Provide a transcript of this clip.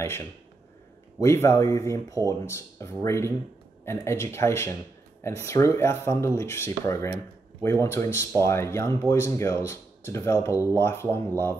We value the importance of reading and education, and through our Thunder Literacy Program, we want to inspire young boys and girls to develop a lifelong love.